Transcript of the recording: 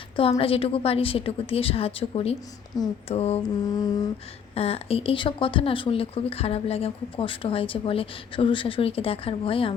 তো আমরা যেটুকু পারি সেটুকু দিয়ে সাহায্য করি। তো এইসব কথা না শুনলে খুবই খারাপ লাগে, খুব কষ্ট হয় যে বলে শ্বশুর শাশুড়িকে দেখার ভয়ে।